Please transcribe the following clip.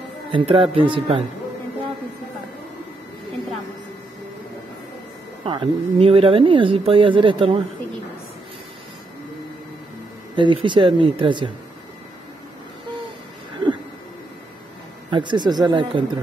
Entrada principal. Entrada principal. Entramos. Ah, ni hubiera venido si podía hacer esto nomás. Seguimos. Edificio de administración. Acceso a sala de control.